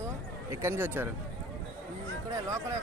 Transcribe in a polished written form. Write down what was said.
ఎక్కడి నుంచి వచ్చారు? ఇక్కడే లోకల్.